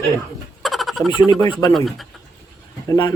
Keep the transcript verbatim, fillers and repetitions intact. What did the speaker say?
Sa Miss Universe ba, Noy? Nanalo.